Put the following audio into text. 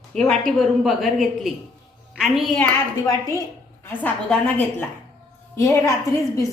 हे वाटी भरून भगर घेतली आणि अर्धी वाटी हा साबुदाणा घेतला. हे रात्रीच भिजवून.